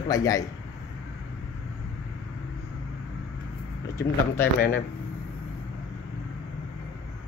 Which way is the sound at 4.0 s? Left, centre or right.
Centre.